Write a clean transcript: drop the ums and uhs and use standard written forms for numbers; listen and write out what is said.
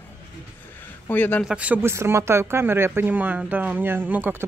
Ой, я, наверное, так все быстро мотаю камеру, я понимаю, да, у меня, ну, как-то.